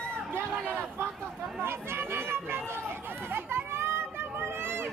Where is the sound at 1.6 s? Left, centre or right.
Right.